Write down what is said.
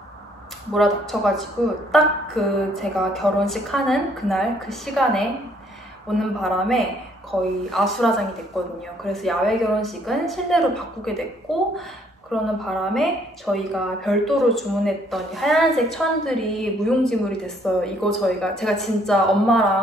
몰아닥쳐가지고 딱 그 제가 결혼식 하는 그날 그 시간에 오는 바람에 거의 아수라장이 됐거든요. 그래서 야외 결혼식은 실내로 바꾸게 됐고, 그러는 바람에 저희가 별도로 주문했던 이 하얀색 천들이 무용지물이 됐어요. 이거 제가 진짜 엄마랑